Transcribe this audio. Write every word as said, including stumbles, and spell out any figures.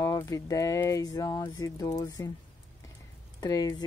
Nove, dez, onze, doze, treze.